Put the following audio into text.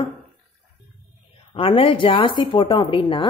அனல் ஜாஸ்தி போட்டோம் அப்படின்னா